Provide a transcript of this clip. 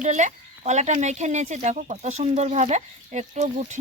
ডলে কলাটা মেখে নিয়েছি, দেখো কত সুন্দরভাবে, একটু গুঠি।